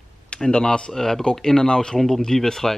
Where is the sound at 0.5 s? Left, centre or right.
Left.